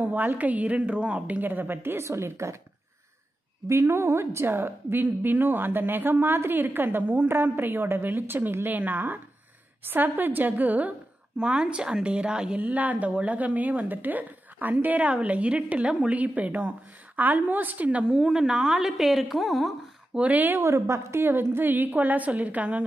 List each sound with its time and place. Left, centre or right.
0.0 s a woman's voice: right
3.6 s a woman's voice: right; by 19.7 s centre
20.2 s a woman's voice: centre
20.6 s a woman's voice: right; by 22.8 s centre